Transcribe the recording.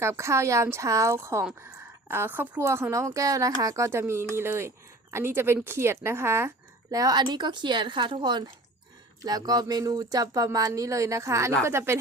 กับข้าวยามเช้าของ ครอบครัวของน้องแก้วนะคะ ก็จะมีนี่เลย อันนี้จะเป็นเขียดนะคะ แล้วอันนี้ก็เขียดค่ะทุกคน แล้วก็เมนูจะประมาณนี้เลยนะคะ อันนี้ก็จะเป็น